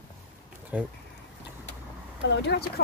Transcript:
Okay. Hello, I do have to.